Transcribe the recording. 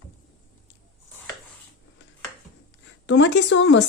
Domates olmasa